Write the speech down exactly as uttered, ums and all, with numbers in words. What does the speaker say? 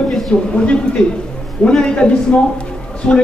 Question. On dit écoutez, on a un établissement sur lequel